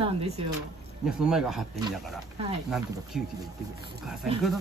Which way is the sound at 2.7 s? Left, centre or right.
Centre.